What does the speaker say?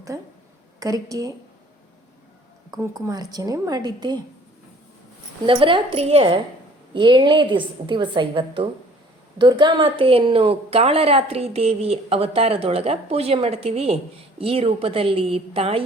ಕರಿಕೆ ಕುಂಕುಮಾರ್ಚನೆ ಮಾಡಿದ್ದೆ. ನವರಾತ್ರಿಯ 7ನೇ ದಿವಸ ಇವತ್ತು. ದುರ್ಗಾಮಾತೆಯನ್ನು ಕಾಳರಾತ್ರಿ ದೇವಿ ಅವತಾರದೊಳಗೆ ಪೂಜೆ ಮಾಡ್ತೀವಿ. ಈ ರೂಪದಲ್ಲಿ ತಾಯಿ.